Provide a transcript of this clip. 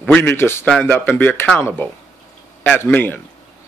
We need to stand up and be accountable as men.